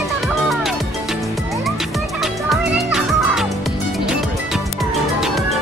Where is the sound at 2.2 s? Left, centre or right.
Centre.